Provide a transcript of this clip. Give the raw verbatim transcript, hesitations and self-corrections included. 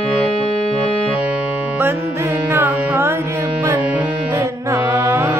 Bandna Har Bandna.